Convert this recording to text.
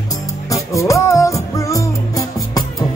Oh, rules.